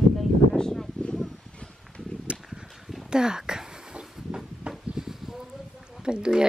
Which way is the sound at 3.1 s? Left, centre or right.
Centre.